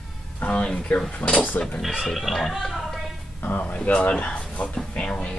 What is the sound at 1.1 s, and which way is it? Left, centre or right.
Speech, left.